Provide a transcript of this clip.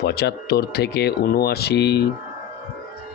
75 থেকে 79।